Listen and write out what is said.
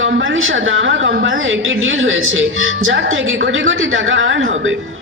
কোম্পানির সাথে আমার কোম্পানির একটি ডিল হয়েছে, যার থেকে কোটি কোটি টাকা আর্ন হবে।